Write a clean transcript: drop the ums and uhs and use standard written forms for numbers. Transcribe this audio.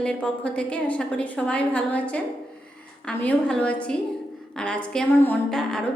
পক্ষ থেকে। আশা করি সবাই ভালো আছেন, আমিও ভালো আছি। আর আজকে আমার মনটা আরও